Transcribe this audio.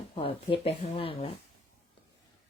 พอเพชรไปข้างล่างแล้ว